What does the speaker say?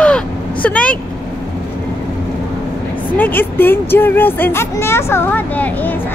Snake! Snake is dangerous and At also there is.